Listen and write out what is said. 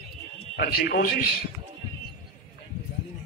अच्छी कोशिश।